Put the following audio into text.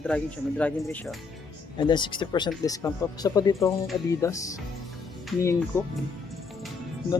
Dragon siya, may dragon rin siya. And then 60% discount pa. Isa pa ditong Adidas. Ninko. Ang